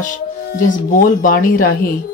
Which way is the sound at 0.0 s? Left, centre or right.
Left.